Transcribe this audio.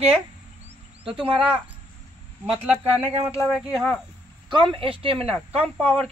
तो तुम्हारा मतलब कहने का मतलब है कि हाँ, कम स्टेमिना, कम पावर।